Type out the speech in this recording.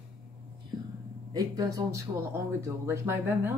Ik ben soms gewoon ongeduldig, maar ik ben wel